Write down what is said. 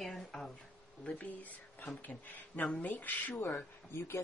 Can of Libby's pumpkin. Now make sure you get